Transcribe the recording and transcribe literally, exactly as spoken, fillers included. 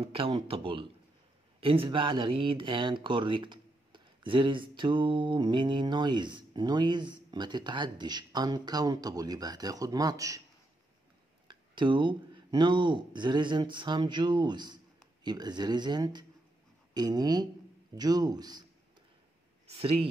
Uncountable. انزل بقى على read and correct. There is too many noise. Noise ما تتعدش، uncountable، يبقى هتاخد much. Two، no there isn't some juice، يبقى there isn't any juice. Three.